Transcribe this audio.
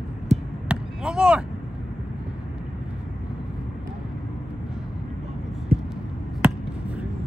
One more.